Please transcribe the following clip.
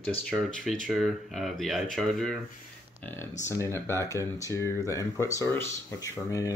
Discharge feature of the iCharger and sending it back into the input source, which for me